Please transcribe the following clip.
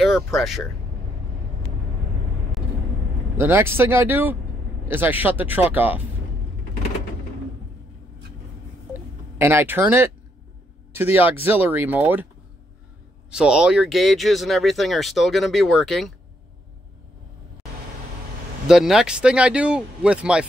Air pressure. The next thing I do is I shut the truck off. And I turn it to the auxiliary mode. So all your gauges and everything are still going to be working. The next thing I do with my